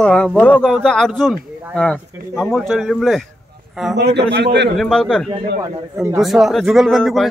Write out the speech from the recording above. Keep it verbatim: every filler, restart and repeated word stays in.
लोगावचा अर्जुन हा. अमोल लिंबळे लिंबाळकर. दुसरा जुगलबंदी कोणी?